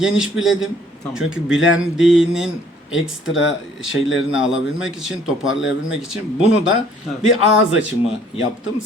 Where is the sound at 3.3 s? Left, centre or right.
Left.